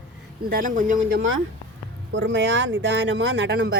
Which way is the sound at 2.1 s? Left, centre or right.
Right.